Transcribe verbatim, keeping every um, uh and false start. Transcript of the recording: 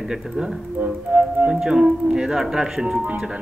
తగ్గట్టుగా కొంచెం ఏదో అట్రాక్షన్ చూపించడానికి.